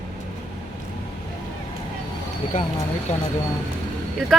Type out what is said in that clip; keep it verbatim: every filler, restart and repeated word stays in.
ഇത് കാണാൻ വിൽക്കാനത്. ഇത്.